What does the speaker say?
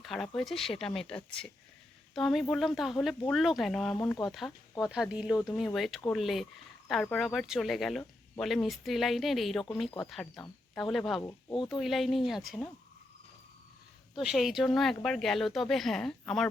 খারাপ হয়েছে সেটা মেটাচ্ছে। তো আমি বললাম তাহলে বললো কেন এমন কথা, কথা দিল, তুমি ওয়েট করলে, তারপর আবার চলে গেল। বলে মিস্ত্রি লাইনের এইরকমই কথার দাম। তাহলে ভাবো, ও তো ওই লাইনেই আছে না, তো সেই জন্য একবার গেল। তবে হ্যাঁ, আমার